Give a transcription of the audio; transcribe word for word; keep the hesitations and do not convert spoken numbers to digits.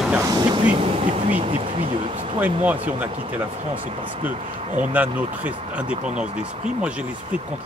Et puis, et puis, et puis, euh, toi et moi, si on a quitté la France, c'est parce que on a notre indépendance d'esprit. Moi, j'ai l'esprit de.